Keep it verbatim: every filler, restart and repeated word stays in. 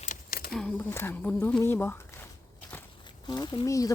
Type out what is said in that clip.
อืมเบิ่งข้างบนดูมีบ่โอ้ก็มีอยู่